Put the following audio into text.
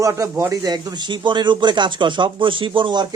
পুরোটা বডি একদম শিপনের উপরে কাজ করা, সম্পূর্ণ শিপন ওয়ার্ক।